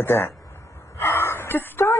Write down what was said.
That. To start.